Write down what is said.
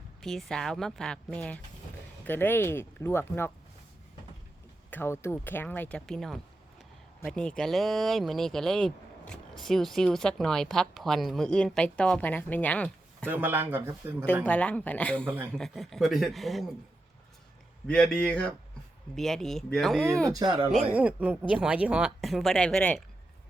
พี่สาวมาฝากแม่ ก็เลยลวกนอก เข้าตู้แข็งไว้จ้ะพี่น้อง วันนี้ก็เลยมื้อนี้ก็เลยซิวๆสักหน่อยพักผ่อนมื้ออื่นไปต่อพะนะแม่นหยัง เติมพลังก่อนครับเติมพลัง เติมพลังพะนะ เติมพลังพอดีโอ้เบียร์ดีครับ เบียร์ดี เบียร์ดี เอ้าร สชาติอร่อย นี่ยี่ห้อยี่ห้อ บ่ได้บ่ได้